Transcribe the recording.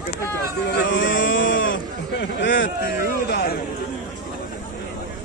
Ti udar.